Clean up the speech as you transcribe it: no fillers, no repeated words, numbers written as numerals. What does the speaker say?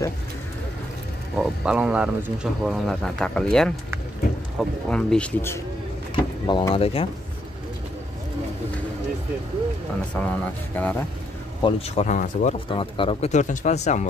Xo'p, balonlarimiz yumshoq balonlardan taqilgan. Xo'p, 15lik balonlar ekan. Mana salon обшивка lari. Pol chexol hammasi bor, avtomat korobka, 4-pozitsiya.